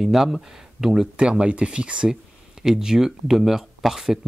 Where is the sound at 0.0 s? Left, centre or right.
Centre.